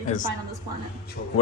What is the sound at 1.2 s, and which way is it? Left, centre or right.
Speech, left.